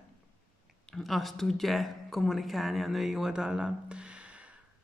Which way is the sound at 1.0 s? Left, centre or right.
Centre.